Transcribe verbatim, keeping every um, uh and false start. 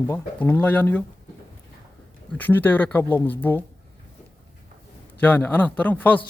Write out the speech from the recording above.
Bununla yanıyor. Üçüncü devre kablomuz bu. Yani anahtarın faz.